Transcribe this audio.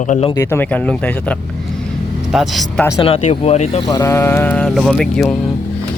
Kanlong dito, may kanlong tayo sa truck. Taas na natin yung upuan dito para lumamig yung